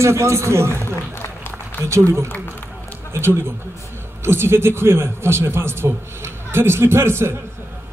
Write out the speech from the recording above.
Państwo. Entschuldigung. Entschuldigung. Usife dziękujemy, wasze państwo. Tennis Liperse.